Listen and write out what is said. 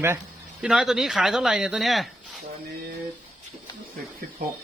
ไหมพี่น้อยตัวนี้ขายเท่าไหร่เนี่ยตัวเนี้ย ตอนนี้ รู้สึก16